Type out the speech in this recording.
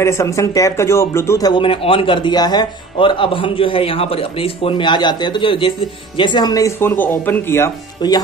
मेरे Samsung tab का जो ब्लूटूथ है वो मैंने ऑन कर दिया है और अब हम जो है यहाँ पर अपने इस फोन में आ जाते हैं। तो जो जैसे हमने इस फोन को ओपन किया तो यहाँ।